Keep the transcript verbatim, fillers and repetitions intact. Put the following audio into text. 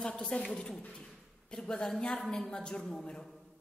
Fatto servo di tutti per guadagnarne il maggior numero.